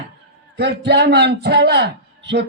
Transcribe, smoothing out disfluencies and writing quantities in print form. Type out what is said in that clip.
तर त्या माणसाला.